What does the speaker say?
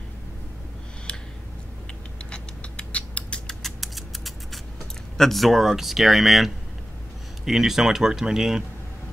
That Zoroark is scary, man. You can do so much work to my team.